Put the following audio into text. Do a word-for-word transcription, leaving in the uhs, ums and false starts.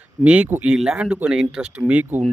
మీకు ఈ ల్యాండ్ కొనే ఇంట్రెస్ట్ మీకు.